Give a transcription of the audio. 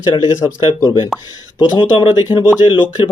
চ্যানেলটিকে সাবস্ক্রাইব করবেন। প্রথমত আমরা দেখে নেব যে লক্ষ্মীর।